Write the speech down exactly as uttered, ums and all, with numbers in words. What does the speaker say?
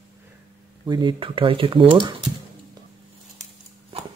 We need to tighten it more.